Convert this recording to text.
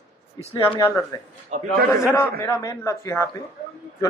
इसलिए हम यहाँ लड़ रहे हैं। मेरा मेन लक्ष्य यहाँ पे जो।